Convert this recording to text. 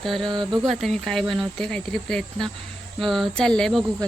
तर बघू आता मी काय बनवते, काहीतरी प्रयत्न चाललं आहे, बघू.